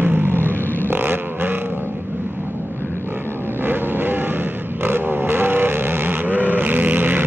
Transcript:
(no speech)